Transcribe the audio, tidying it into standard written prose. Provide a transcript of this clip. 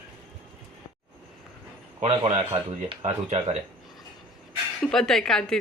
કોણે કોણે આ ખાધું છે? હાથ ઊંચા કરે. બધાય ખાધી.